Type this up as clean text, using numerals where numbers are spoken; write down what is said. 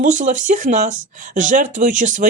Змусила всіх нас, жертвуючи.